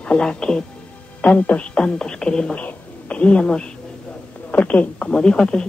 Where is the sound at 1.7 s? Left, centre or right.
Centre.